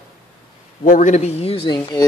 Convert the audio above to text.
What we're going to be using